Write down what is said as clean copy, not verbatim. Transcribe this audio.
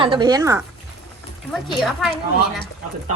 จะไปเห็นมา เมื่อกี้ว่าไพ่นี่นะ